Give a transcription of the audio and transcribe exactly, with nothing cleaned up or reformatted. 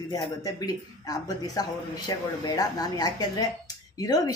ಇದೇ ಆಗುತ್ತೆ ಬಿಡಿ. ಹಬ್ಬದ ದಿವಸ ಅವ್ರ ವಿಷಯಗಳು ಬೇಡ. ನಾನು ಯಾಕೆಂದರೆ ಇರೋ.